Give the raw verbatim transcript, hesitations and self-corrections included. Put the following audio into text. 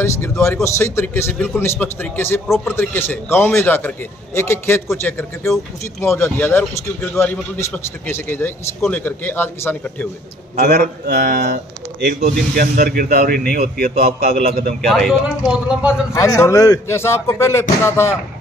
इस गिरदावरी को सही तरीके से, बिल्कुल निष्पक्ष तरीके से, प्रॉपर तरीके से गांव में जा करके एक एक खेत को चेक करके उचित मुआवजा दिया जाए और उसकी गिरदावरी मतलब निष्पक्ष तरीके से की जाए। इसको लेकर के आज किसान इकट्ठे हुए। अगर एक दो दिन के अंदर गिरदावरी नहीं होती है तो आपका अगला कदम क्या रहेगा? आंदोलन जैसा आपको पहले पता था।